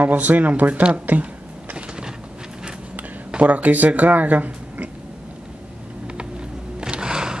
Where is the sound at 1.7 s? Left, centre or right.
Right.